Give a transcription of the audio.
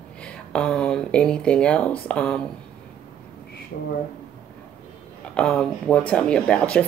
Anything else? Sure. Well, tell me about your